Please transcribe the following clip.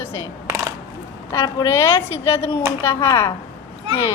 তারপরে সিদরাতুল মুনতাহা, হ্যাঁ।